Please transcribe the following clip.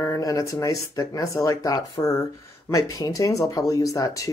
And it's a nice thickness. I like that for my paintings. I'll probably use that too.